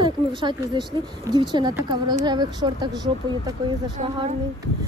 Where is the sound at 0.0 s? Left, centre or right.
Centre.